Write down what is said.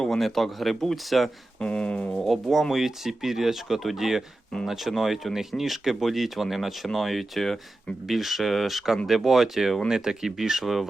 Вони так гребуться, обламують ці пір'ячка, тоді починають у них ніжки боліть, вони починають більше шкандибати, вони такі більш.